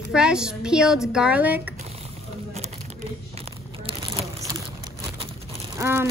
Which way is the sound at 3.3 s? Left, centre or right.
Right.